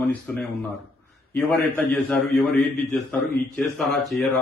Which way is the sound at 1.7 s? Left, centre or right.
Centre.